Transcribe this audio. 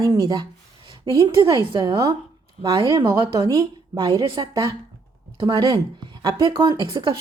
아닙니다. 근데 힌트가 있어요. 마이를 먹었더니 마이를 쌌다. 그 말은 앞에 건 x값이.